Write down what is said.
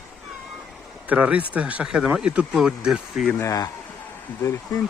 Терористи шахедами. І тут пливуть дельфіни. Дельфін.